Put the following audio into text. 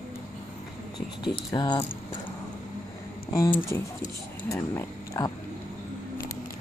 Change this up and change this helmet up.